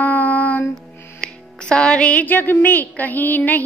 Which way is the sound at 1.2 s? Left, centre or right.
Centre.